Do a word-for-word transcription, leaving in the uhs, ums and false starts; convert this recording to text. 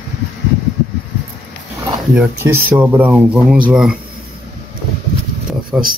E aqui, seu Abraão, vamos lá. Tá afastado.